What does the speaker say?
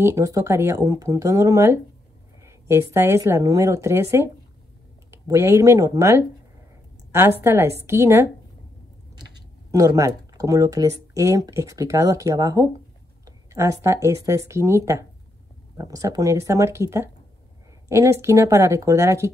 Y nos tocaría un punto normal. Esta es la número 13. Voy a irme normal hasta la esquina normal, como lo que les he explicado aquí abajo, hasta esta esquinita. Vamos a poner esta marquita en la esquina para recordar aquí.